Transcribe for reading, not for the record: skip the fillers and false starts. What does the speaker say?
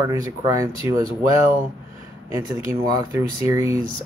Partners in Crime 2 as well, and to the Gaming Walkthrough series.